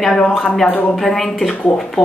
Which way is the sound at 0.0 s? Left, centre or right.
Centre.